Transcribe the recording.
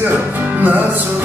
Nacional.